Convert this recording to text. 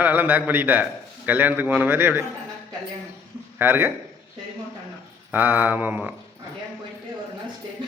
எல்லாம் பேக் பண்ணிக்கிட்டேன். கல்யாணத்துக்கு போன மாதிரி அப்படி. கல்யாணம். யாருக்கு? பெரியமாட்டாங்க. ஆ, ஆமாம் ஆமாம். கல்யாணம் போயிட்டு ஒரு நாள் ஸ்டே.